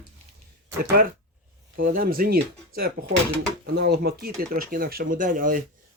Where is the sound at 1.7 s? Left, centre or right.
Right.